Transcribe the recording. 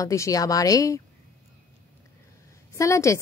သိရှိရပါတယ်။ ဆက်လက်တင်